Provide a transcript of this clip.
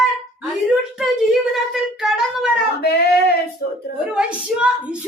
ഇരുട്ട് ജീവിതത്തിൽ കടന്നു വരാം. ആമേൻ. സ്തോത്രം. ഒരു.